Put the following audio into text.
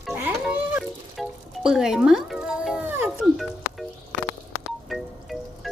เปื่อยมาก